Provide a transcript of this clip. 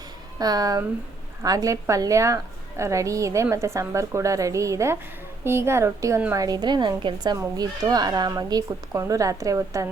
ಆಗಲೇ ಪಲ್ಯ ರೆಡಿ ಇದೆ ಮತ್ತು ಸಾಂಬಾರು ಕೂಡ ರೆಡಿ ಇದೆ. ಈಗ ರೊಟ್ಟಿ ಒಂದು ಮಾಡಿದರೆ ನನ್ನ ಕೆಲಸ ಮುಗೀತು. ಆರಾಮಾಗಿ ಕುತ್ಕೊಂಡು ರಾತ್ರಿ ಹೊತ್ತಂದರೆ.